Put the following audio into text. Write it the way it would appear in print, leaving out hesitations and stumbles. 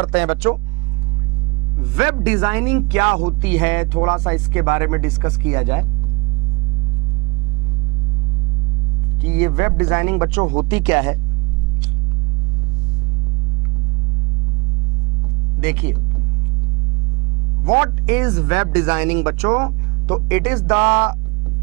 करते हैं बच्चों, वेब डिजाइनिंग क्या होती है, थोड़ा सा इसके बारे में डिस्कस किया जाए कि ये वेब डिजाइनिंग बच्चों होती क्या है। देखिए, what is web designing बच्चों, तो it is the